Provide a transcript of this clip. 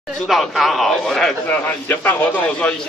知道他哈，我才知道他以前办活动的时候。